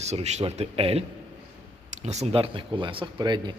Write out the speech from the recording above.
44 L на стандартних колесах, передні.